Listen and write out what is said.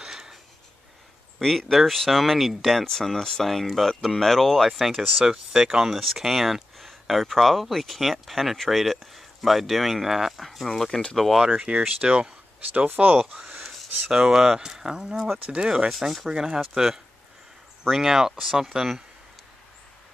There's so many dents in this thing, but the metal I think is so thick on this can that we probably can't penetrate it by doing that. I'm gonna look into the water here, still full. So I don't know what to do. I think we're gonna have to bring out something.